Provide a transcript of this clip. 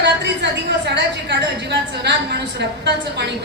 रात्रीचा दिवस, हाडाची काढ, जीवाचं रान, माणूस रक्ताचं पाणी.